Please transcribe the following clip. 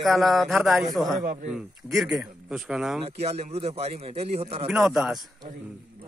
काला धरदारी सोहा गिर गए। उसका नाम विनोद दास।